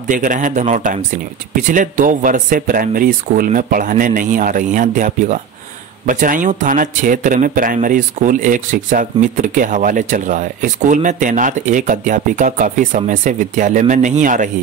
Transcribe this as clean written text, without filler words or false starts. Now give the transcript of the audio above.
देख रहे हैं धनौर टाइम्स न्यूज। पिछले 2 वर्ष से प्राइमरी स्कूल में पढ़ाने नहीं आ रही हैं अध्यापिका। बचराइयों थाना क्षेत्र में प्राइमरी स्कूल एक शिक्षा मित्र के हवाले चल रहा है। स्कूल में तैनात एक अध्यापिका काफी समय से विद्यालय में नहीं आ रही।